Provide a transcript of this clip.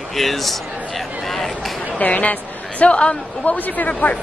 Is epic. Very nice. So, what was your favorite part?